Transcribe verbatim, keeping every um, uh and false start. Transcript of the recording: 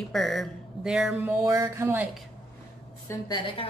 They're more kind of like synthetic, I